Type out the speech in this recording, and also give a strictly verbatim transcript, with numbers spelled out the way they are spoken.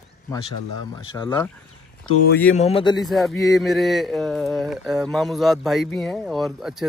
माशाल्लाह माशाल्लाह। तो ये मोहम्मद अली साहब, ये मेरे मामूज़ाद भाई भी हैं और अच्छे।